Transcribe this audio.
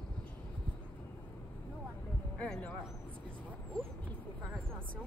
Noah, excuse-moi. Ouh, il faut faire attention.